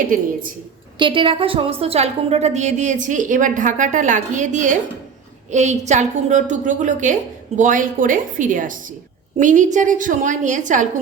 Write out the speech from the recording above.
কেটে নিয়েছি। কেটে রাখা সমস্ত চাল কুমড়োটা দিয়ে দিয়েছি। এবার ঢাকাটা লাগিয়ে দিয়ে এই চাল কুমড়োর টুকরোগুলোকে বয়েল করে ফিরে আসছি। মিনিট চারেক সময় নিয়ে চাল